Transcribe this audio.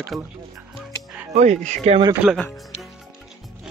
Colour. ओए, इस कैमरे पे लगा।